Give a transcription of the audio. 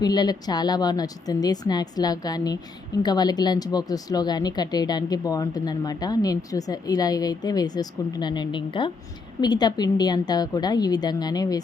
పిల్లలకు చాలా బాగా నచ్చుతుంది. స్నాక్స్ లాగా కానీ ఇంకా వాళ్ళకి లంచ్ బాక్సెస్లో కానీ కట్టేయడానికి బాగుంటుందన్నమాట. నేను చూసా ఇలాగైతే వేసేసుకుంటున్నానండి. ఇంకా మిగతా పిండి అంతా కూడా ఈ విధంగానే.